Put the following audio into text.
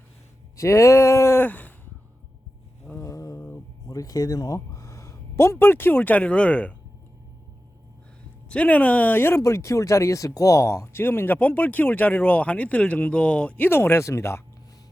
뭐 이렇게 해야 되노? 봄벌 키울 자리를 전에는 여름벌 키울 자리 있었고 지금 이제 봄벌 키울 자리로 한 이틀 정도 이동을 했습니다.